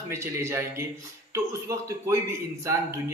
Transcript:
में चले जाएंगे, तो उस वक्त कोई भी इंसान दुनिया।